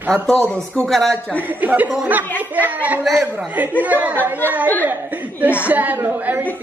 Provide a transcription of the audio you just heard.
A todos, cucaracha, ratones, culebra. Yeah. The shadow, everything.